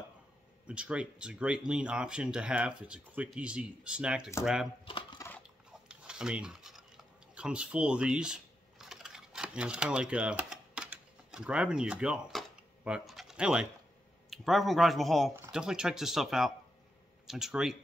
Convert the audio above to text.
It's great. It's a great lean option to have. It's a quick, easy snack to grab. I mean, it comes full of these, and it's kind of like a grab and you go. But anyway, Brian from Garage Mahal, definitely check this stuff out. It's great.